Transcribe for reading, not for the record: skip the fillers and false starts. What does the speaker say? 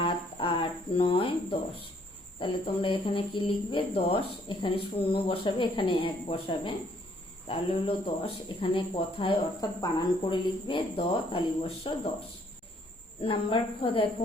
7, 8, 9, 10। তাহলে তোমরা এখানে কি লিখবে? 10। এখানে শূন্য বসাবে, এখানে 1 বসাবে, তাহলে হলো 10। এখানে কথায় অর্থাৎ বানান করে লিখবে দ তালিবস্য 10। নাম্বার খ দেখো।